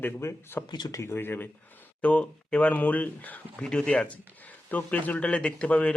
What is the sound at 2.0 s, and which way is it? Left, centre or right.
Speech, left.